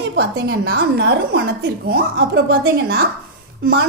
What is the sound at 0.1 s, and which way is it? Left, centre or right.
A woman's voice, right.